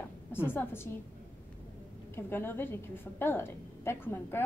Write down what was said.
Og så i stedet for at sige, kan vi gøre noget ved det? Kan vi forbedre det? Hvad kunne man gøre?